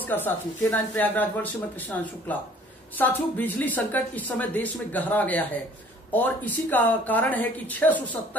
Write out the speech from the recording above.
नमस्कार साथियों, K9 Prayagraj world से मैं कृष्णानंद शुक्ला। साथियों, बिजली संकट इस समय देश में गहरा गया है और इसी का कारण है कि 670